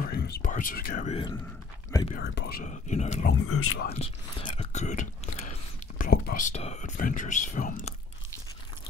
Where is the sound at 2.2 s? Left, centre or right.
Left.